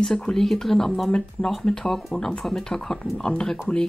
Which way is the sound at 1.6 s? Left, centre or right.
Centre.